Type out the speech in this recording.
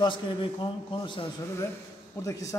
Rastgele bir konum sensörü ve buradaki